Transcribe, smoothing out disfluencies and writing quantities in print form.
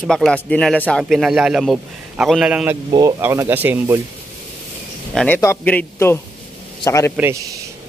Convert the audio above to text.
Baklas, dinala sa akin, pinalalamove. Ako na lang nagbuo, ako nag-assemble. Yan, ito upgrade to. Saka refresh.